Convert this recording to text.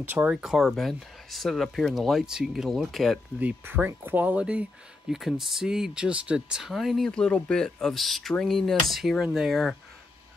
Cantare Carbon. I set it up here in the light so you can get a look at the print quality. You can see just a tiny little bit of stringiness here and there.